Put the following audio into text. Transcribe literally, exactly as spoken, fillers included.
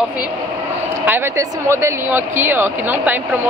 Aí vai ter esse modelinho aqui, ó, que não tá em promoção.